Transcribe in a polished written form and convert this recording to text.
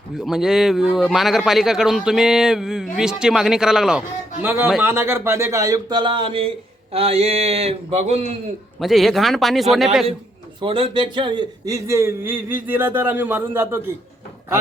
म्हणजे महानगरपालिकाकडून तुम्ही वीजची मागणी करायला लागला हो. मग महानगरपालिका आयुक्ताला आम्ही हे बघून म्हणजे हे घाण पाणी सोडण्यापेक्षा सोडण्यापेक्षा वीज दिला तर आम्ही मरून जातो की.